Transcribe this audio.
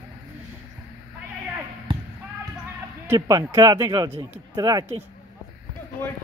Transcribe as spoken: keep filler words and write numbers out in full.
Que pancada, hein, Claudinho? Que traque, hein?